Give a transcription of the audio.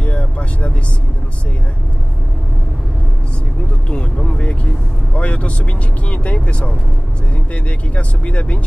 A parte da descida, não sei, né? Segundo túnel, vamos ver aqui. Olha, eu tô subindo de quinta, hein, pessoal? Vocês entenderem aqui que a subida é bem